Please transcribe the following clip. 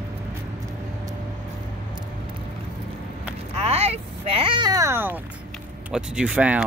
I found. What did you found?